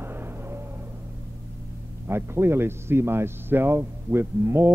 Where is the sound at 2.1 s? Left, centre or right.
Right.